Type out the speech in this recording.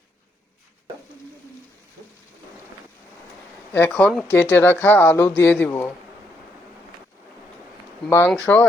এখন কেটে রাখা আলু দিয়ে দিব। মাংস।